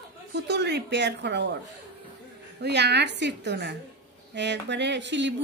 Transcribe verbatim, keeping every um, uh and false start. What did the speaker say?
পুতুল রিপেয়ার করা ওর ওই আর ছিটতো না, একবারে শিলি।